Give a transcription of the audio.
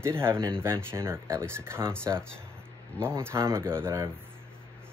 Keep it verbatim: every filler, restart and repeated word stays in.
Did have an invention, or at least a concept, long time ago that I've